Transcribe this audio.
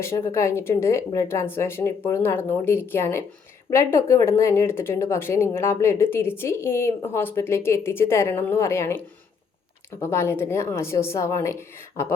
ഒക്കെ കഴിഞ്ഞിട്ടുണ്ട്. Blood transfusion ഇപ്പോഴും നടന്നുകൊണ്ടിരിക്കുകയാണ്. ബ്ലഡൊക്കെ ഇവിടെ നിന്ന് തന്നെ എടുത്തിട്ടുണ്ട്. പക്ഷേ നിങ്ങൾ ആ ബ്ലഡ് തിരിച്ച് ഈ ഹോസ്പിറ്റലിലേക്ക് എത്തിച്ച് തരണം എന്ന് പറയുകയാണ്. അപ്പോൾ ബാലേട്ടന് ആശ്വാസമാവാണ്. അപ്പോൾ.